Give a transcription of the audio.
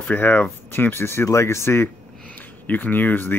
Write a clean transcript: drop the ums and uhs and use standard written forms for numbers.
If you have TMCC Legacy, you can use the